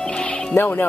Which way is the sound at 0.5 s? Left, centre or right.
Left.